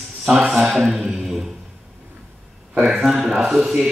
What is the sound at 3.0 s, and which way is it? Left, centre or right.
Speech, centre.